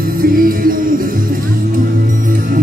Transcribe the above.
Vielen Geschichten.